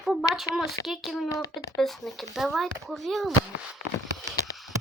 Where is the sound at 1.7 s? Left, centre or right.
Centre.